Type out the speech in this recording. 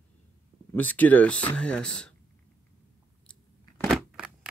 Mosquitoes, yes.